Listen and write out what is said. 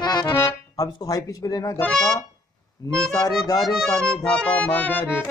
अब इसको high pitch पे लेना, गा सा नी सा रे गा रे सा नी धा पा मा गा रे।